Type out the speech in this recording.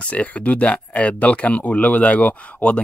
Ee xuduudda dalkan uu la wadaago.